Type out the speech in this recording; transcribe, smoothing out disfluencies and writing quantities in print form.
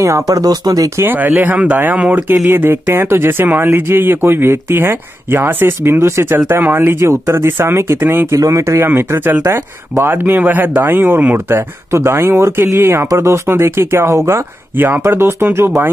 यहाँ पर दोस्तों देखिए, पहले हम दायां मोड़ के लिए देखते हैं। तो जैसे मान लीजिए ये कोई व्यक्ति है, यहाँ से इस बिंदु से चलता है, मान लीजिए उत्तर दिशा में कितने ही किलोमीटर या मीटर चलता है, बाद में वह दाईं ओर मुड़ता है। तो दाईं ओर के लिए यहाँ पर दोस्तों देखिए क्या होगा, यहाँ पर दोस्तों जो बाईं